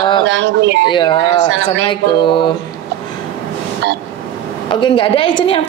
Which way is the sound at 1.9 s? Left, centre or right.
Centre.